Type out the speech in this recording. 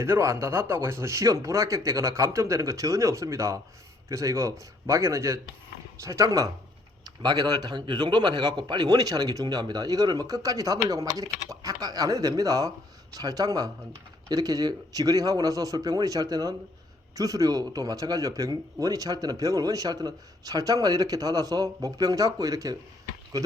제대로 안 닫았다고 해서 시험 불합격되거나 감점되는 거 전혀 없습니다. 그래서 이거 마개는 이제 살짝만 마개 닫을 때 한 요 정도만 해갖고 빨리 원위치 하는 게 중요합니다. 이거를 뭐 끝까지 닫으려고 막 이렇게 꽉 안 해도 됩니다. 살짝만 이렇게 이제 jiggling 하고 나서 술병 원위치 할 때는 주스류도 마찬가지죠. 병 원위치 할 때는 병을 원위치 할 때는 살짝만 이렇게 닫아서 목병 잡고 이렇게.